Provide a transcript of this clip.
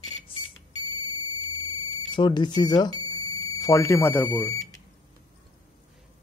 So this is a faulty motherboard.